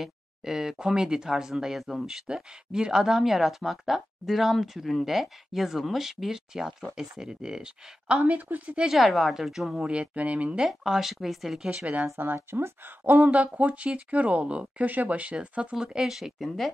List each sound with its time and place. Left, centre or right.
0.0 s speech: centre
8.2 s a woman's voice: right
8.9 s speech: centre
9.8 s speech: right
10.7 s speech: centre
12.4 s speech: right
13.3 s speech: right
15.8 s speech: centre